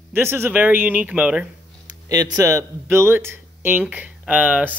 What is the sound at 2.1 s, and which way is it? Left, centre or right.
Speech, right.